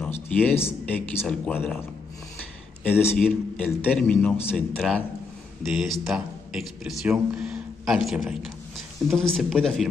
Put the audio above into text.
10x al cuadrado. Es decir, el término central de esta expresión algebraica. Entonces se puede afirmar.